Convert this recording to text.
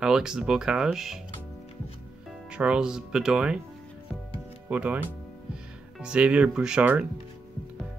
Alex Bocage, Charles Beaudoin, Xavier Bouchard,